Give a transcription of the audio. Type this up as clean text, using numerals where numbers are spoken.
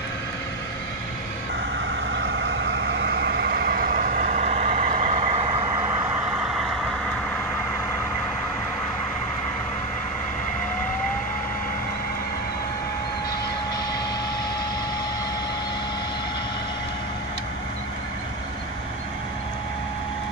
(no speech)